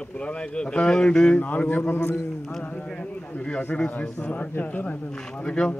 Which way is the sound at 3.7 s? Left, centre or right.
Left.